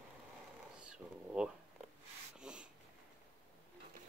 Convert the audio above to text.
So.